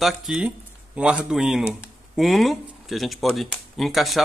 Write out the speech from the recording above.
Tá aqui um Arduino Uno, que a gente pode encaixar.